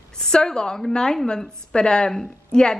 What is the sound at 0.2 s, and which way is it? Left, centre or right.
A woman's voice, left.